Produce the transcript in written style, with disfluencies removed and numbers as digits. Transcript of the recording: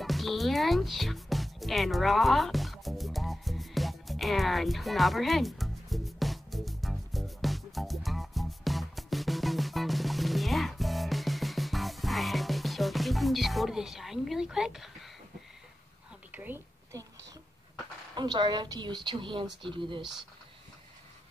Dance and rock and Knobberhead. Yeah. Alright, so if you can just go to the side really quick, that'd be great. Thank you. I'm sorry, I have to use two hands to do this.